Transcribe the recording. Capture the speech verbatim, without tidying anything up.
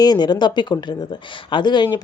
നേരം തപ്പിക്കൊണ്ടിരുന്നത്. അത് കഴിഞ്ഞപ്പോൾ.